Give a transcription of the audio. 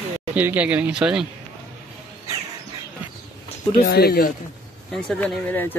फिर क्या करेंगे, सो जाएंगे। उधर से लेके आते हैं। आंसर तो नहीं मिला।